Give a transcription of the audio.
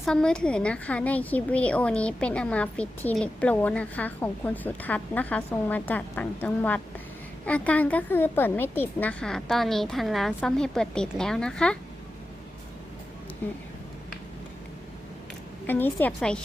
ซ่อมมือถือนะคะ ในคลิปวิดีโอนี้เป็น Amazfit T-Rex Pro นะคะ ของคุณสุทัศน์นะคะส่งมาจากต่างจังหวัด อาการก็คือเปิดไม่ติดนะคะ ตอนนี้ทางร้านซ่อมให้เปิดติดแล้วนะคะ อันนี้เสียบใส่